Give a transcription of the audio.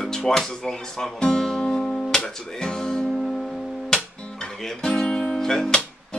Twice as long this time on back to the F. And again, okay.